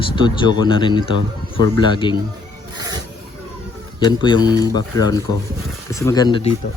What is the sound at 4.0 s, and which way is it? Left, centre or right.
Speech, centre.